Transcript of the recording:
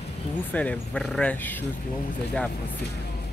Pour vous faire les vraies choses qui vont vous aider à avancer.